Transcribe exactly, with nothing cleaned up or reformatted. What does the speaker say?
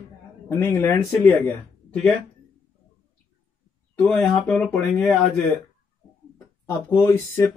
यानी इंग्लैंड से लिया गया है, ठीक है। तो यहाँ पे हम लोग पढ़ेंगे आज, आपको इससे।